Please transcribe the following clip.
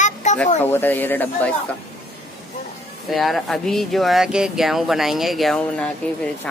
रखा हुआ था, ये डब्बा इसका। तो यार अभी जो है कि गेहूँ बनाएंगे, गेहूँ बना के फिर।